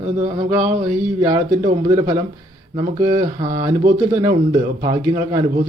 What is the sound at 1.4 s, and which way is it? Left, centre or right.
Speech, centre.